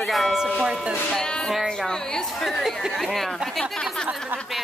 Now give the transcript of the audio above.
Guy. Support those guys. There you go. He is furrier. Yeah. I think that gives him an advantage.